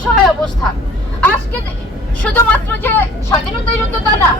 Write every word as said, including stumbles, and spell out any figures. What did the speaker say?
অসহায় অবস্থা। আজকে শুধুমাত্র যে স্বাধীনতা যুদ্ধ তা না।